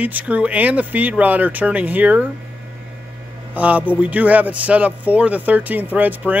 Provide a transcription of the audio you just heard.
Leadscrew and the feed rod are turning here, but we do have it set up for the 13 threads per